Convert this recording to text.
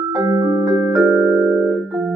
(no speech)